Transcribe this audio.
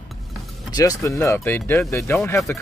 Just enough. They don't have to.